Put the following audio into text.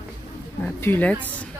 بولات.